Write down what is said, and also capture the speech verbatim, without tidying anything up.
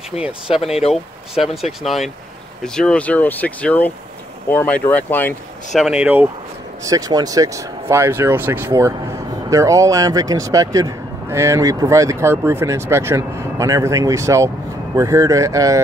Me at seven eight zero, seven six nine, zero zero six zero or my direct line seven eight zero, six one six, five zero six four. They're all A M V I C inspected, and we provide the carp roofing inspection on everything we sell. We're here to uh,